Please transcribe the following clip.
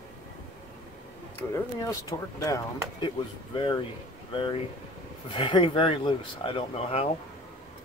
But everything else torqued down. It was very, very, very, very loose. I don't know how.